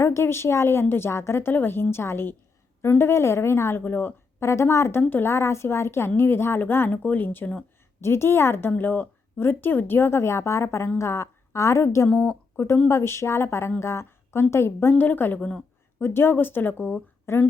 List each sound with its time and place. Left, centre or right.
0.0 s speech: left
4.4 s speech: left
5.3 s speech: left
8.0 s speech: left
8.8 s speech: left
12.0 s speech: left
12.5 s speech: left
15.4 s a woman's voice: centre
16.0 s a woman's voice: left